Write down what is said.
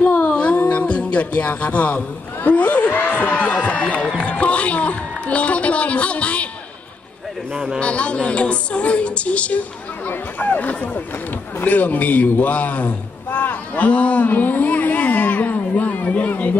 หล่อ เรื่องน้ำผึ้งหยดเดียวครับผม คนเดียวคนเดียว รอรอเข้าไป หน้ามา เล่าเลย I'm sorry, teacher. เรื่องมีอยู่ว่า ว้าวว้าวว้าวว้าว